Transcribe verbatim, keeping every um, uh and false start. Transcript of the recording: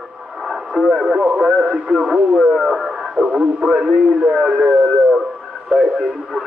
Peu importe, hein, c'est que vous, euh, vous prenez le, le, le ben, c'est